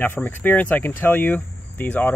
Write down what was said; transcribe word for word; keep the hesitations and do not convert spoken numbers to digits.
Now, from experience, I can tell you these auto